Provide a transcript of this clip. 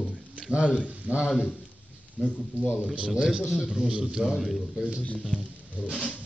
Навіть ми купували тролейбуси теж за європейські гроші.